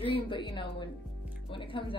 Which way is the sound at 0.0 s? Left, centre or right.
Centre.